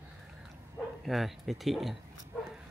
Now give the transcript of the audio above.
Đây, cái thị này.